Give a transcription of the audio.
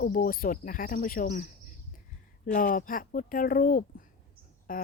อุโบสถนะคะท่านผู้ชม หล่อพระพุทธรูป